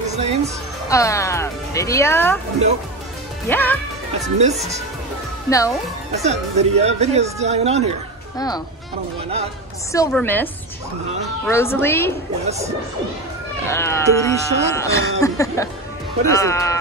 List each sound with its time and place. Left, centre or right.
0.1 s music: centre
0.8 s speech: centre
3.4 s a woman's voice: centre
4.4 s speech: centre
5.5 s speech: centre
6.2 s speech: centre
9.9 s a woman's voice: centre
12.4 s speech: centre
13.7 s speech: centre